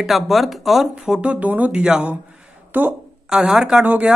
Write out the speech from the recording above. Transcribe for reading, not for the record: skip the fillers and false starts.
Date of birth और photo दोनों दिया हो। तो आधार कार्ड हो गया।